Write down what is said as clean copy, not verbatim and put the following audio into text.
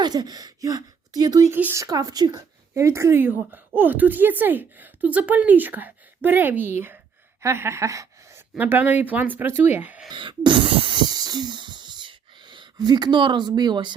Я тут якийсь шкафчик. Я відкрию його. О, тут є цей. Тут запальничка. Берем її. Ха-ха-ха. Напевно, мій план спрацює. Вікно розбилося.